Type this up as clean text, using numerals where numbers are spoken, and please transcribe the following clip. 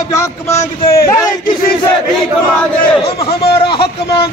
हक मांगते नहीं किसी से भीख मांगते, हम हमारा हक मांग।